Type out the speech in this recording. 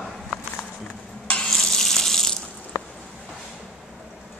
(no speech)